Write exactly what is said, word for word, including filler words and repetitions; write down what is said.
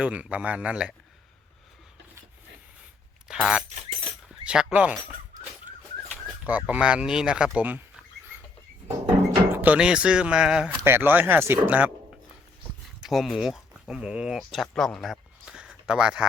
รุ่นประมาณนั้นแหละ ถาด ชักล่อง ก็ประมาณนี้นะครับผม ตัวนี้ซื้อมา แปดร้อยห้าสิบ นะครับ หัวหมูหัวหมูชักล่องนะครับ แต่ว่าถา